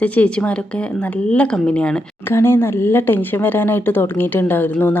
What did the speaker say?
ചേച്ചിമാരൊക്കെ നല്ല കമ്പനിയാണ്. എനിക്കാണെങ്കിൽ നല്ല ടെൻഷൻ വരാനായിട്ട് തുടങ്ങിയിട്ടുണ്ടായിരുന്നു.